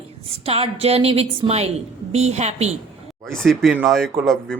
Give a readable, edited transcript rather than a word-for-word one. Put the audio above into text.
Start journey with smile. Be happy. YCP నాయకుల.